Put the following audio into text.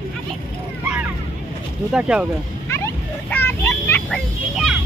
जूता क्या हो गया? अरे जूता।